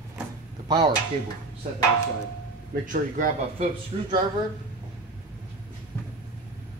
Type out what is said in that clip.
The power cable, set that aside. Make sure you grab a Phillips screwdriver.